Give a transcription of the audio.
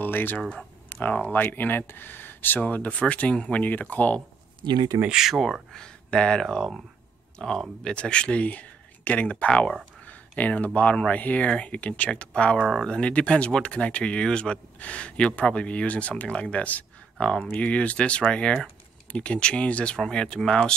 Laser light in it. So the first thing when you get a call, you need to make sure that it's actually getting the power. And on the bottom right here, you can check the power, and it depends what connector you use, but you'll probably be using something like this. You use this right here. You can change this from here to mouse.